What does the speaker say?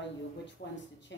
You which ones to change.